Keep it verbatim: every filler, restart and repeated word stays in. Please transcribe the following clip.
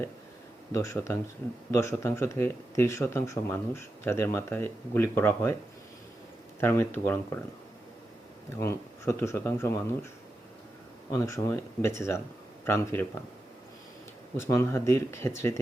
দশ শতাংশ দশ শতাংশ থেকে তিরিশ শতাংশ মানুষ যাদের মাথায় গুলি করা হয় তারা মৃত্যুবরণ করেন এবং সত্তর শতাংশ মানুষ অনেক সময় বেঁচে যান, প্রাণ ফিরে পান। উসমান হাদির ক্ষেত্রে।